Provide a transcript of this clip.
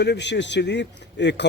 Şöyle bir şey söyleyeyim.